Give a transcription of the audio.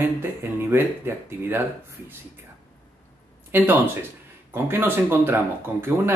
El nivel de actividad física. Entonces, ¿con qué nos encontramos? Con que una